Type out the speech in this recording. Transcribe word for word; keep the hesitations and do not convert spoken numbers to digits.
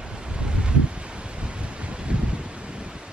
(no speech)